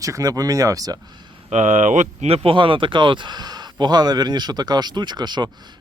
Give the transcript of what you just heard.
Не помінявся. От непогана така от, погана, вірніше, така штучка, що.